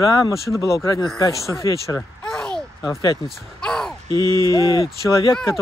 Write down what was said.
Машина была украдена в 5 часов вечера, в пятницу. И человек, который